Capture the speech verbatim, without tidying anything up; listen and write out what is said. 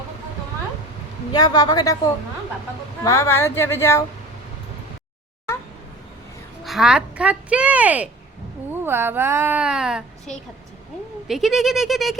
তোমার যা বাবাকে ডাকো। বাবা বাবা বাজার যাবে, যাও। ভাত খাচ্ছে? ও বাবা, সেই খাচ্ছে। দেখি দেখি দেখি দেখি।